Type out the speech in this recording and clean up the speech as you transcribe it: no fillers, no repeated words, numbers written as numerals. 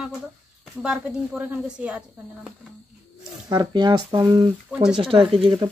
ᱠᱚᱫᱚ ᱵᱟᱨ ᱯᱮ ᱫᱤᱱ ᱯᱚᱨᱮ ᱠᱷᱟᱱ ᱜᱮ ᱥᱮᱭᱟᱜᱼᱟ, ᱪᱮᱫ ᱞᱮᱠᱟ ᱧᱮᱞᱟᱢ ᱛᱚ᱾ ᱟᱨ ᱯᱮᱸᱭᱟᱡᱽ ᱛᱟᱢ 50 ᱴᱟᱠᱟ ᱠᱮᱡᱤ ᱠᱟᱛᱮ᱾